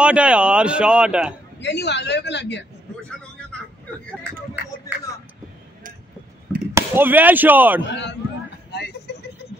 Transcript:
Shot है यार, shot है। ये नहीं वालों को लग गया। ओ वेल शॉट।